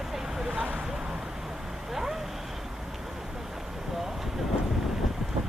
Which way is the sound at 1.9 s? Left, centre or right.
Centre.